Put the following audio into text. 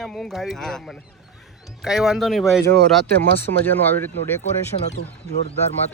ઊંઘ આવી ગઈ મને. કઈ વાંધો નહીં ભાઈ. જો રાતે મસ્ત મજાનું આવી રીતનું ડેકોરેશન હતું, જોરદાર. માતા.